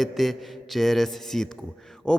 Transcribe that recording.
Через сітку.